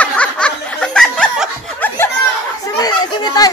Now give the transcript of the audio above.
Sige, tayo.